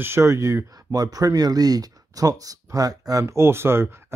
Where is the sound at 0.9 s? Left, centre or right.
Right.